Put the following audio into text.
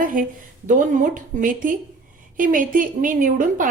आहे 2 मूठ मेथी. ही मेथी मी निवडून.